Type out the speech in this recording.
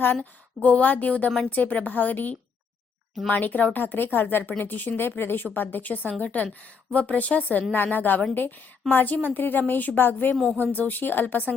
खान, गोवा दीव दमणचे प्रभारी माणिकराव ठाकरे, खासदार प्रणिती शिंदे, प्रदेश उपाध्यक्ष संघटन व प्रशासन नाना गावंडे, माजी मंत्री रमेश बागवे, मोहन जोशी, अल्पसंख्याक.